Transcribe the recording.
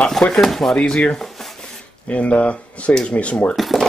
A lot quicker, a lot easier, and saves me some work.